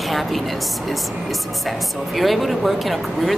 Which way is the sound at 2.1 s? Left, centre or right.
Centre.